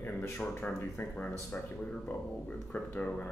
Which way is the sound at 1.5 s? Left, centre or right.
Centre.